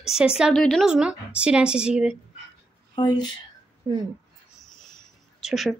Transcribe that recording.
Sesler duydunuz mu? Siren sesi gibi. Hayır. Şaşırdım.